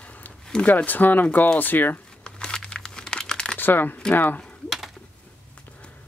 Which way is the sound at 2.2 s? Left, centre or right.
Centre.